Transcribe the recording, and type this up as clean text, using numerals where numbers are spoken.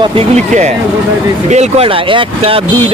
এগুলি কে? বেল কয়টা? একটা, দুইটা।